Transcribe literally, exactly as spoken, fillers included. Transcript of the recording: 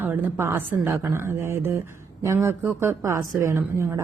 അവിടുന്ന് പാസ് ഉണ്ടാക്കണം. അതായത് ഞങ്ങൾക്കൊക്കെ പാസ് വേണം. ഞങ്ങളുടെ.